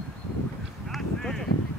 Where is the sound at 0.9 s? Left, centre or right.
Centre.